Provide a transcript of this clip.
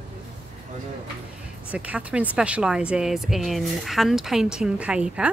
So Catherine specialises in hand painting paper.